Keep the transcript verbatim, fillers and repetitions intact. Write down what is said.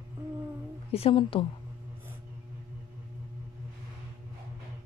Kinsa man to?